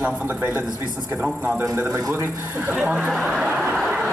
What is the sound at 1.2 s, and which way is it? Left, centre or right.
Speech, centre.